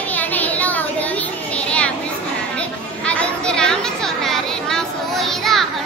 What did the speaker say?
தேவையான எல்லா உதவியும் செய்கிறேன் அப்படின்னு சொன்னாரு. அதுக்கு ராமன் சொல்றாரு, நான் போய் தான் ஆகணும்.